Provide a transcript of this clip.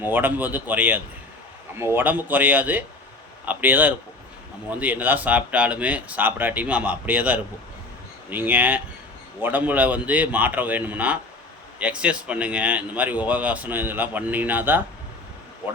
நம்ம உடம்பு வந்து குறையாது. நம்ம உடம்பு குறையாது, அப்படியே தான் இருப்போம். நம்ம வந்து என்ன தான் சாப்பிட்டாலுமே சாப்பிடாட்டியுமே நம்ம அப்படியே தான் இருப்போம். நீங்கள் உடம்புல வந்து மாற்றம் வேணும்னா எக்ஸசைஸ் பண்ணுங்கள். இந்த மாதிரி யோகாசனம் இதெல்லாம் பண்ணிங்கன்னா தான்.